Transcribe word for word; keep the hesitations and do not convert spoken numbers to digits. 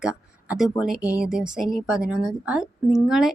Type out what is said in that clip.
അതുപോലെ ഏഴ് ദിവസം അല്ലെങ്കിൽ പതിനൊന്ന്, അത് നിങ്ങളെ.